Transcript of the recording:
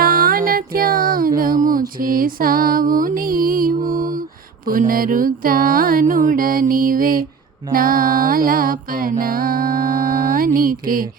ప్రాణత్యాగము చేసావు నీవు, పునరుత్థానుడనివే నాలాపనానికే.